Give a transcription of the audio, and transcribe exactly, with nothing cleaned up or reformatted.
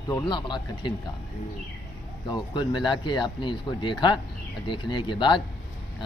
तोड़ना बड़ा कठिन काम है। तो कुल मिला के आपने इसको देखा और देखने के बाद।